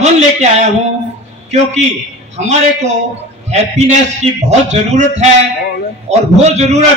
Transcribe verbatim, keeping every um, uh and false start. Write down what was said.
लेके आया हूँ क्योंकि हमारे को हैप्पीनेस की बहुत जरूरत है और वो जरूरत।